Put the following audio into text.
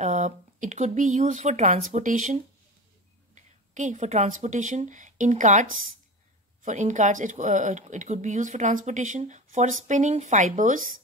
It could be used for transportation. Okay, for transportation in carts. For in carts, it could be used for transportation, for spinning fibers.